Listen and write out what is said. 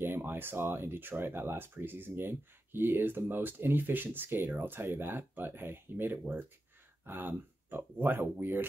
Game I saw in Detroit, that last preseason game. He is the most inefficient skater, I'll tell you that. But hey, he made it work. But what a weird